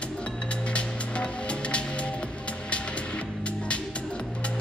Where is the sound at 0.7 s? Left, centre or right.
Left.